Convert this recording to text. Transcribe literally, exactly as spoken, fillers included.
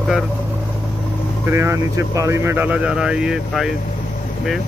कर फिर यहाँ नीचे पाड़ी में डाला जा रहा है ये खाई में।